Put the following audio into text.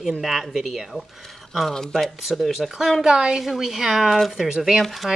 In that video. But so there's a clown guy who we have, there's a vampire.